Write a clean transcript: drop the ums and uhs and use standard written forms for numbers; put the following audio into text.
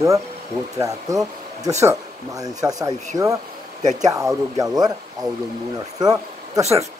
होत राहतं. जसं माणसाचं आयुष्य त्याच्या आरोग्यावर अवलंबून असतं, तसंच.